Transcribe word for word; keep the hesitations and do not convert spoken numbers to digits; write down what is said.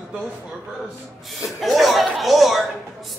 Those for a verse. Or, or.